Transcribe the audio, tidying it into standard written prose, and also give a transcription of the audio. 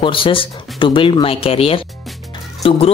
Courses to build my career, to grow.